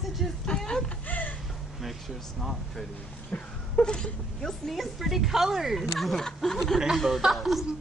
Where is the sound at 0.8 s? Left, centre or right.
Left.